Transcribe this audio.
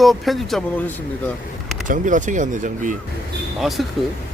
편집자분 오셨습니다. 장비 다 챙겨왔네, 장비. 마스크?